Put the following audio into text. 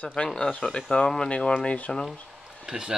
I think that's what they call them when they go on these tunnels.